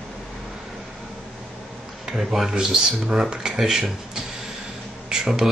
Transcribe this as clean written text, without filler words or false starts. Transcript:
GoBinder is a similar application. Trouble